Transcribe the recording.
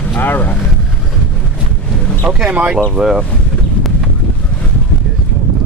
All right. Okay, Mike. Love that.